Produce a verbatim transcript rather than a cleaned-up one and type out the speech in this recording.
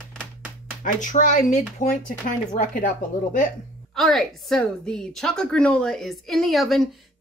I try midpoint to kind of ruck it up a little bit. All right, so the chocolate granola is in the oven.